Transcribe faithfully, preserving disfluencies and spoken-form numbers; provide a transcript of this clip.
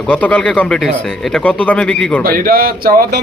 গতকালকে কমপ্লিট হয়েছে। এটা কত দামে বিক্রি করবেন? ভাই, এটা চাওয়ার দাম।